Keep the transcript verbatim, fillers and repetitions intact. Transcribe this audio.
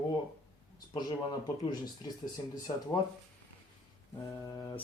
Споживана потужність триста сімдесят ват.